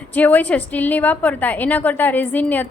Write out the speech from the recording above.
જે હોય છે સ્ટીલની વાપરતા, એના કરતાં રેઝિનની.